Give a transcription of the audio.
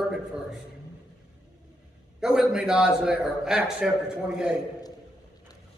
At first. Go with me to Isaiah or Acts chapter 28.